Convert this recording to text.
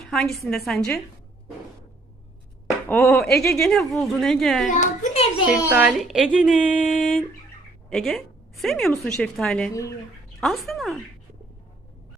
Hangisinde sence? Oo, Ege gene buldun Ege. Ya bu ne be? Şeftali Ege'nin. Ege, sevmiyor musun şeftali? Alsana.